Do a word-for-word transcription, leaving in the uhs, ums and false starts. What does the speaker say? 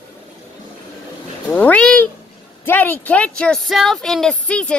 Rededicate yourself in this season.